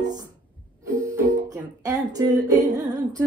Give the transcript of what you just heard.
Can enter into.